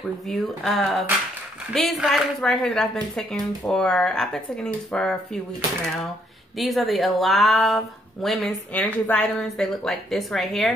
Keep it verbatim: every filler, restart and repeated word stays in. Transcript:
Review of these vitamins right here that I've been taking for, I've been taking these for a few weeks now. These are the Alive Women's Energy Vitamins. They look like this right here.